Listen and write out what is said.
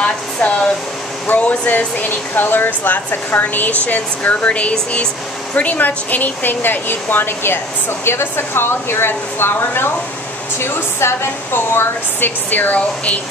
Lots of roses, any colors, lots of carnations, Gerber daisies, pretty much anything that you'd want to get. So give us a call here at the Flour Mill, 274-6080.